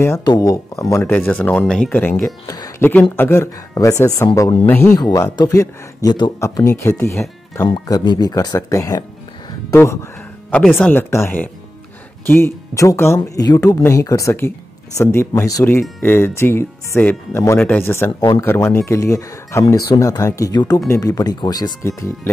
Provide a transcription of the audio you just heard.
गया तो वो मोनेटाइजेशन ऑन नहीं करेंगे, लेकिन अगर वैसे संभव नहीं हुआ तो फिर ये तो अपनी खेती है, हम कभी भी कर सकते हैं। तो अब ऐसा लगता है कि जो काम YouTube नहीं कर सकी, संदीप माहेश्वरी जी से मोनेटाइजेशन ऑन करवाने के लिए हमने सुना था कि YouTube ने भी बड़ी कोशिश की थी।